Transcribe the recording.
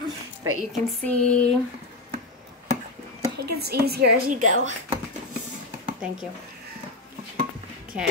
But you can see. It gets easier as you go. Thank you. Okay.